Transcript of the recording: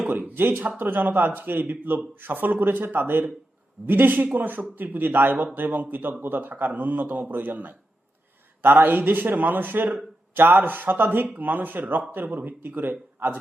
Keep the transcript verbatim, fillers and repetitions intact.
করি, যেই ছাত্র জনতা আজকে এই বিপ্লব সফল করেছে, তাদের বিদেশি কোনো শক্তির প্রতি দায়বদ্ধ এবং কৃতজ্ঞতা থাকার ন্যূনতম প্রয়োজন নাই। তারা এই দেশের মানুষের চার শতাধিক মানুষের রক্তের উপর ভিত্তি করে আজ।